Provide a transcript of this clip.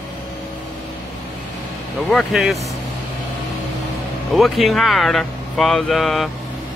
The work is working hard for the.